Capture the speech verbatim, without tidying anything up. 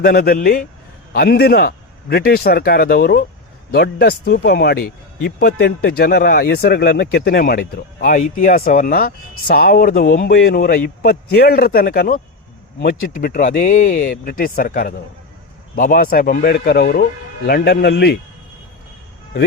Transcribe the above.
ಸದನದಲ್ಲಿ ಅಂದಿನ ಬ್ರಿಟಿಷ್ ಸರ್ಕಾರದವರು ದೊಡ್ಡ ಸ್ತೂಪ ಮಾಡಿ ಇಪ್ಪತ್ತೆಂಟು ಜನರ ಹೆಸರುಗಳನ್ನು ಕೆತ್ತನೆ ಮಾಡಿದ್ರು. ಆ ಇತಿಹಾಸವನ್ನು ಸಾವಿರದ ಒಂಬೈನೂರ ಇಪ್ಪತ್ತೇಳರ ತನಕನೂ ಮುಚ್ಚಿಟ್ಬಿಟ್ರು ಅದೇ ಬ್ರಿಟಿಷ್ ಸರ್ಕಾರದವರು. ಬಾಬಾ ಸಾಹೇಬ್ ಅಂಬೇಡ್ಕರ್ ಅವರು ಲಂಡನ್ನಲ್ಲಿ.